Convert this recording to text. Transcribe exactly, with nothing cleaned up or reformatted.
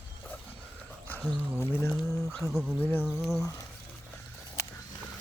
เข้าไหมเนาะเข้าไหมเนาะ